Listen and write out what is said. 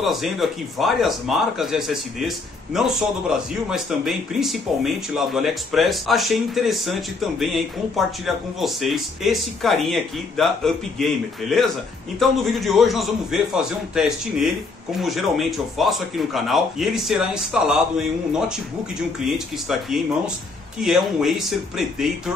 Trazendo aqui várias marcas de SSDs, não só do Brasil, mas também principalmente lá do AliExpress. Achei interessante também aí compartilhar com vocês esse carinha aqui da UpGamer, beleza? Então no vídeo de hoje nós vamos ver fazer um teste nele, como geralmente eu faço aqui no canal, e ele será instalado em um notebook de um cliente que está aqui em mãos, que é um Acer Predator.